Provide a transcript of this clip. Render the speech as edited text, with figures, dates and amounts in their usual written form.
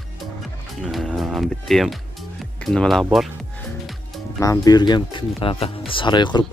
Bitta ham kim nimalar bor. Mana bu yerga ham kim qanaqa saroy qurib.